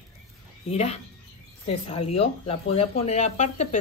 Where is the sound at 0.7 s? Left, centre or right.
Centre.